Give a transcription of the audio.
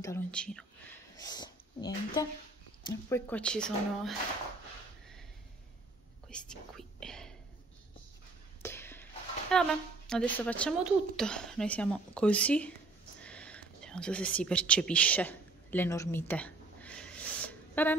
Pantaloncino. Niente. E poi qua ci sono questi qui. E vabbè, adesso facciamo tutto. Noi siamo così. Cioè, non so se si percepisce l'enormità. Vabbè.